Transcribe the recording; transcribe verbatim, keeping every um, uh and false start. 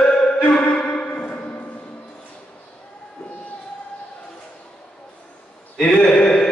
Two. Ide.